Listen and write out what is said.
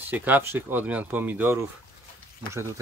Z ciekawszych odmian pomidorów muszę tutaj